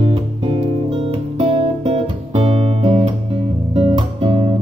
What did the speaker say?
(no speech)